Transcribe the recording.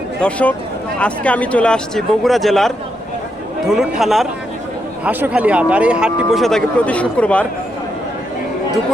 দর্শক, আজকে আমি চলে আসছি বগুড়া জেলার ধনুর থানার হাঁসখালি হাট। আর এই হাটটি বসে থাকে প্রতি শুক্রবার দুপুর।